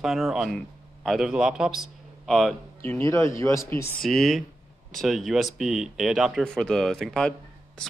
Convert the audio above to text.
Planner on either of the laptops. You need a USB-C to USB-A adapter for the ThinkPad. This